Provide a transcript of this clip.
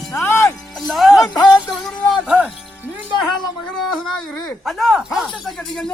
அண்ணா. நீண்ட கால மகராசனாயிரு. அண்ணா. என்ன?